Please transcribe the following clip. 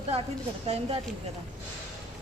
దాటింది కదా, టైం దాటింది కదా.